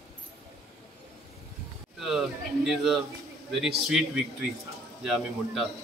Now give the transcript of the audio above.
It is a very sweet victory जे आमी म्हणटा.